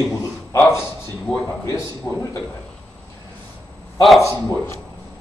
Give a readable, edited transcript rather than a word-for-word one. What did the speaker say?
Будут А в седьмой, А крест седьмой, ну и так далее. А в седьмой.